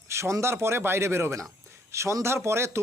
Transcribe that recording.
সন্ধ্যার পরে বাইরে বেরোবে না। সন্ধ্যার পরে।